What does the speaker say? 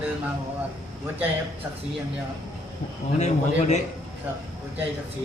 เดินมาบอกว่าหัวใจครับศักดิ์ศรีอย่างเดียวครับ อ๋อในหัวโกเดะ ครับหัวใจศักดิ์ศรี